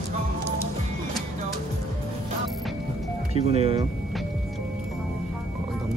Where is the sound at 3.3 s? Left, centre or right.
Centre.